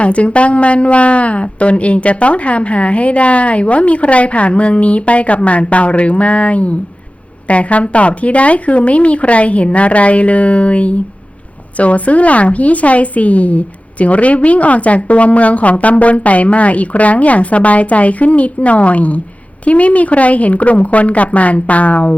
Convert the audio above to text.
จึงตั้งมั่นว่าตนเองจะต้องถามหาให้ได้ว่ามีใครผ่านเมืองนี้ไปกับหมานเป่าหรือไม่ แต่คำตอบที่ได้คือไม่มีใครเห็นอะไรเลย โจซื่อหลางพี่ชายสี่จึงรีบวิ่งออกจากตัวเมืองของตำบลไปมาอีกครั้งอย่างสบายใจขึ้นนิดหน่อย ที่ไม่มีใครเห็นกลุ่มคนกับหมานเป่า